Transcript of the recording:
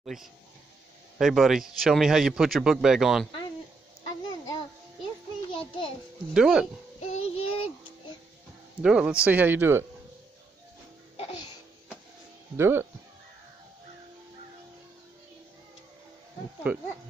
Hey buddy, show me how you put your book bag on. I don't know. You forget this. Do it. Do it. Let's see how you do it. Do it. Put.